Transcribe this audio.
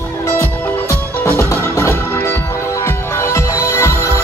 (no speech)